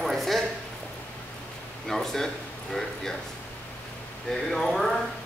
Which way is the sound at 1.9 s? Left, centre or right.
Centre.